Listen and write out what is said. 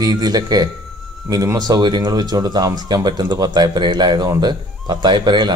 രീതിയിലൊക്കെ മിനിമം സൗകര്യങ്ങൾ വെച്ചുകൊണ്ട് താമസിക്കാൻ പറ്റുന്നത് പത്തായപ്പുരയിലായതുകൊണ്ട് പത്തായപ്പുരയിലാണ്.